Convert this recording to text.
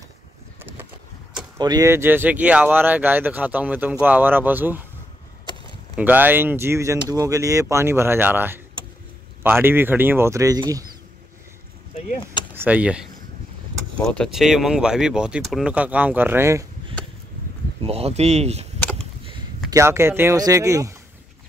और ये जैसे कि आवारा है गाय, दिखाता हूँ मैं तुमको आवारा पशु गाय, इन जीव जंतुओं के लिए पानी भरा जा रहा है। पहाड़ी भी खड़ी है बहुत रेज की। सही है, सही है, बहुत अच्छे। ये उमंग भाई भी बहुत ही पुण्य का काम कर रहे हैं, बहुत ही क्या कहते हैं उसे कि।